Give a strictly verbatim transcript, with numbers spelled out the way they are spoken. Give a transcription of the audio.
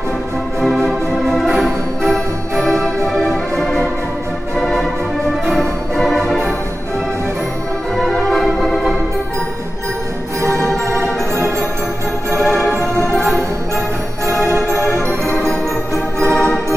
(no speech)